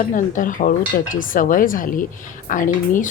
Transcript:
नंतर हळू त्याची सवय झाली आणि मी.